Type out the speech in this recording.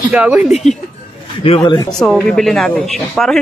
Gago, hindi. Di ba pala? So, bibili natin siya. Para.